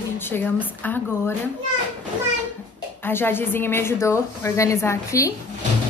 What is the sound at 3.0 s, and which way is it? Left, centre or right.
A woman's voice, centre.